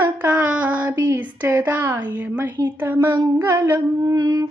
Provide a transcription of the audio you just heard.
काभीष्टदाय महितमङ्गलम्।